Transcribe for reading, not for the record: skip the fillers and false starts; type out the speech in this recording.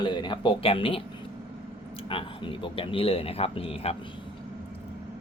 เลยนะครับ โปรแกรมนี้ นี่โปรแกรมนี้เลยนะครับนี่ครับ